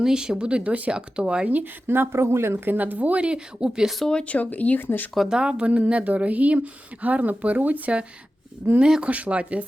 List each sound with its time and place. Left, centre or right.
0.0 s speech: centre
1.9 s speech: right
2.6 s speech: right; by 3.9 s centre
4.1 s speech: centre
4.4 s speech: left
5.3 s speech: centre
8.8 s speech: centre